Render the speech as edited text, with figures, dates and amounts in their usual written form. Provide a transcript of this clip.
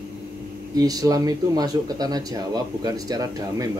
Islam itu masuk ke tanah Jawa bukan secara damai, Mbak.